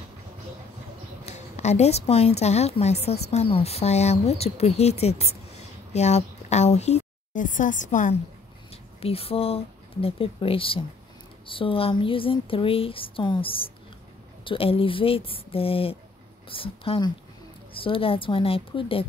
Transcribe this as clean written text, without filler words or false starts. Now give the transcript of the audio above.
At this point, I have my saucepan on fire. I'm going to preheat it. Yeah, I'll heat the saucepan before the preparation. So I'm using 3 stones to elevate the pan so that when I put the